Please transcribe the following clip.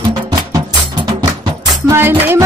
Mai neman.